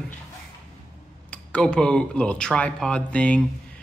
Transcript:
GoPro little tripod thing.